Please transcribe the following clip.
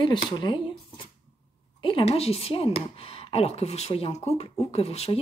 Et le soleil et la magicienne. Alors que vous soyez en couple ou que vous soyez